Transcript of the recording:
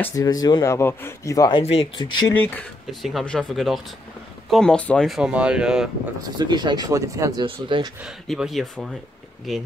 Erste Version, aber die war ein wenig zu chillig. Deswegen habe ich einfach gedacht, komm, machst du einfach mal, wieso gehe ich eigentlich vor dem Fernseher? So denke ich, lieber hier vorgehen.